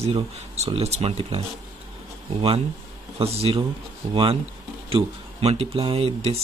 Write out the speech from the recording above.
0. So let's multiply 1 first 0 1 2, multiply this.